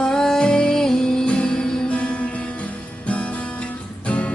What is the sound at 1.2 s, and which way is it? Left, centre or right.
Music, left.